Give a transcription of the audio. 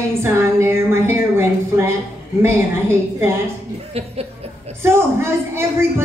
On there, my hair went flat. Man, I hate that. So, how's everybody?